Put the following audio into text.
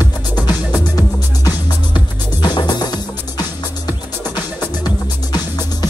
(no speech)